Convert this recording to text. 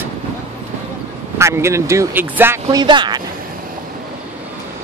I'm gonna do exactly that.